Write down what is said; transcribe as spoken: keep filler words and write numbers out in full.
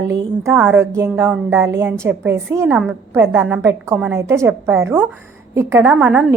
ఇంకా ఆరోగ్యంగా ఉండాలి అని చెప్పేసి నమ్ దండం పెట్టుకోమని అయితే చెప్పారు. ఇక్కడ మనం.